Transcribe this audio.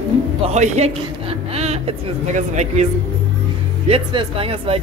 Boah, jetzt wär's mega so weit gewesen. Jetzt wär's mega so weit.